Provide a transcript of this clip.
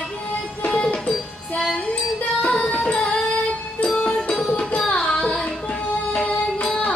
സന്താപത്തോടു.